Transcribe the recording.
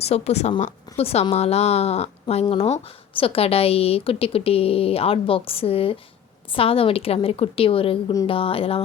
சொப்பு சாமான்லாம் வாங்கினோம். ஸோ கடாய், குட்டி குட்டி ஹாட் பாக்ஸு, சாதம் வடிக்கிற மாதிரி குட்டி ஒரு குண்டா இதெல்லாம்.